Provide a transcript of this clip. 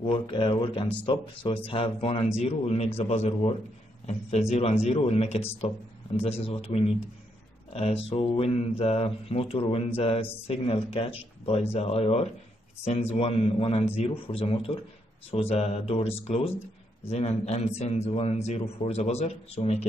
Work and stop. So it's have 1 and 0 will make the buzzer work, and 0 and 0 will make it stop, and this is what we need. So when the signal catched by the IR, it sends 1 1 and 0 for the motor, so the door is closed. Then and sends 1 and 0 for the buzzer, so make